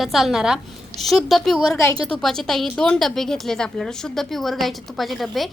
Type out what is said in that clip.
चालणारा शुद्ध प्युअर गाईच्या तुपाचे ताईने दोन डबे घेतलेत आपल्याला. शुद्ध प्युअर गाईच्या तुपाचे डबे.